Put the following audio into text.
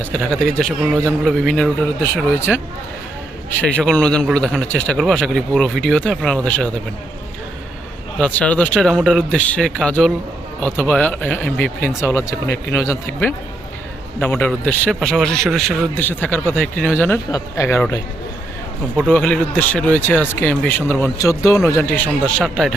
আজকে ঢাকা থেকে যে সকল নৌযানগুলো বিভিন্ন রুটের উদ্দেশ্যে রয়েছে সেই সকল নৌযানগুলো দেখানোর চেষ্টা করবো। আশা করি পুরো ভিডিওতে আপনারা আমাদের সাথে থাকবেন। রাত 10:30টায় রামুডার উদ্দেশ্যে কাজল অথবা এমভি প্রিন্স আওলাদ যে কোনো একটি নৌযান থাকবে ডামুড্যার উদ্দেশ্যে। পাশাপাশি সুরেশ্বরের উদ্দেশ্যে থাকার কথা একটি নৌযানের রাত 11টায়। এবং পটুয়াখালীর উদ্দেশ্যে রয়েছে আজকে এমভি সুন্দরবন 14, নৌযানটি সন্ধ্যা 7টায়।